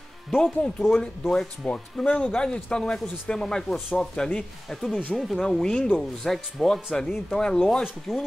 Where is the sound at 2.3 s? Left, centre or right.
Left.